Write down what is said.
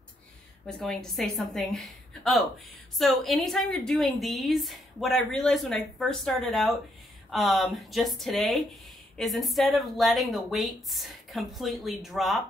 I was going to say something. Oh, so anytime you're doing these, what I realized when I first started out just today is instead of letting the weights completely drop,